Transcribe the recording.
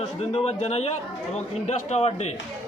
ধন্যবাদ জানাইয়া এবং Indus tower day.